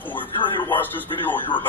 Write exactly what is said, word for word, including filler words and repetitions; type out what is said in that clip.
If you're here to watch this video, you're not.